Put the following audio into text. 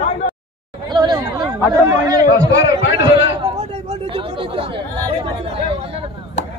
Score point சொல்லு.